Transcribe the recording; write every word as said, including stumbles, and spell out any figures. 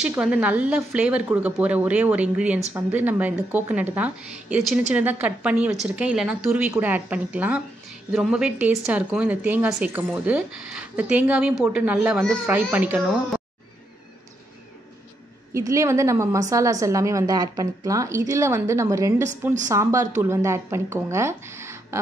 டிஷ்ஷுக்கு வந்து நல்ல ஃப்ளேவர் கொடுக்க போகிற ஒரே ஒரு இன்க்ரீடியன்ஸ் வந்து நம்ம இந்த கோகோனட் தான். இதை சின்ன சின்னதாக கட் பண்ணி வச்சுருக்கேன், இல்லைனா துருவி கூட ஆட் பண்ணிக்கலாம். இது ரொம்பவே டேஸ்ட்டாக இருக்கும் இந்த தேங்காய் சேர்க்கும் போது. இந்த தேங்காவையும் போட்டு நல்லா வந்து ஃப்ரை பண்ணிக்கணும். இதிலே வந்து நம்ம மசாலாஸ் எல்லாமே வந்து ஆட் பண்ணிக்கலாம். இதில் வந்து நம்ம ரெண்டு ஸ்பூன் சாம்பார் தூள் வந்து ஆட் பண்ணிக்கோங்க.